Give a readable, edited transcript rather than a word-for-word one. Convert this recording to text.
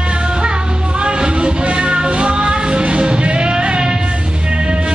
I want you, I want you, yeah.